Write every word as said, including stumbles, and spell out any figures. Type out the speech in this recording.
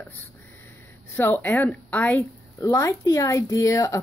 So, and I like the idea of